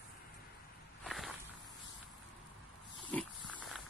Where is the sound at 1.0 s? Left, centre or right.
Centre.